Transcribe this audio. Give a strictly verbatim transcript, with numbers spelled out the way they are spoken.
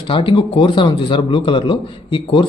Starting course అని చూసారు blue కలర్లో. ఈ కోర్స్.